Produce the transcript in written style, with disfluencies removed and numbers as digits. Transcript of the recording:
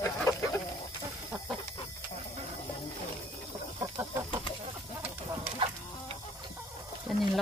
Cho nên.